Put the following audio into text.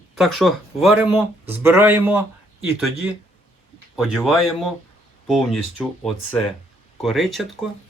Так що варимо, збираємо і тоді одіваємо повністю оце коричатко.